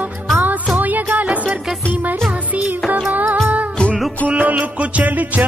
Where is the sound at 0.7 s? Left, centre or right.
Right.